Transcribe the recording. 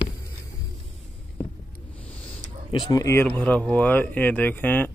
इसमें एयर भरा हुआ है, ये देखें।